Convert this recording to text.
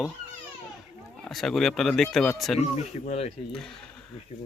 আশা করি আপনারা দেখতে পাচ্ছেন। মিষ্টি কুমড়া লাগাইছি, এই যে মিষ্টি।